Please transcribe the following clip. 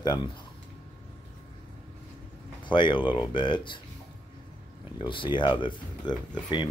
Them play a little bit, and you'll see how the female.